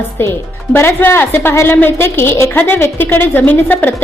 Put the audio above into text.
असते. बऱ्याच वेळा असे पाहायला मिळते की एखाद्या व्यक्तीकडे जमिनीचा प्रत्यक्ष